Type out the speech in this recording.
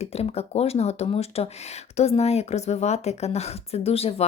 Підтримка кожного, тому що хто знає, як розвивати канал, це дуже важко.